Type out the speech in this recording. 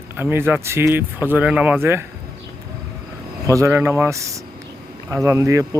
আমি যাচ্ছি ফজরের নামাজে। ফজরের নামাজ আজান দিয়ে।